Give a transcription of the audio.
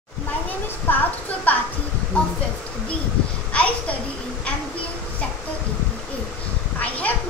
My name is Parth Tripathi of 5th D. I study in MPN Sector 88. I have